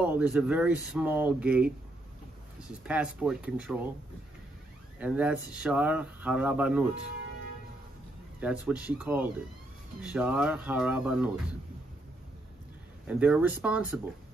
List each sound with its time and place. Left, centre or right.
0.0 s speech: centre
2.9 s speech: centre
4.9 s speech: centre
8.4 s speech: centre
13.0 s speech: centre